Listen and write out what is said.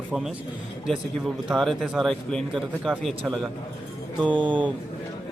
Performance, जैसे कि वो बता रहे थे, सारा एक्सप्लेन कर रहे थे, काफ़ी अच्छा लगा। तो।